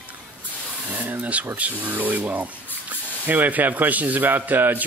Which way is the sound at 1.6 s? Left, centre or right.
Right.